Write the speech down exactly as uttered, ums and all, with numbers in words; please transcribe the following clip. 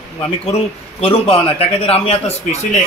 आमी करूंक करूंक पावना. त्या खातीर आमी आतां स्पेशली.